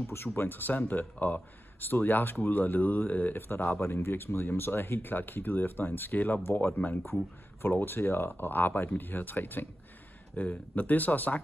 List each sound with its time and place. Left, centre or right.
0.0 s speech: left
10.3 s speech: left